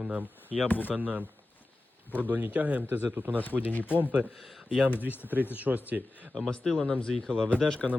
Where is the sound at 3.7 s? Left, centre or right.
Left.